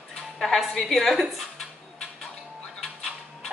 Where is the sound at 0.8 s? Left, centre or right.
Centre.